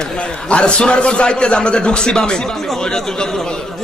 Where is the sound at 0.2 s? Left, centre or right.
Left.